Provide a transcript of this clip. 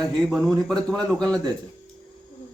हे बनवून हे परत तुम्हाला लोकांना द्यायचं.